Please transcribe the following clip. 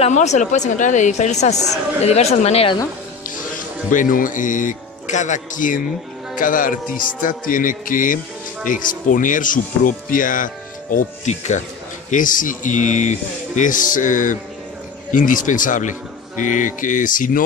El amor se lo puedes encontrar de diversas maneras, ¿no? Bueno, cada quien, cada artista tiene que exponer su propia óptica. Es indispensable. Que si no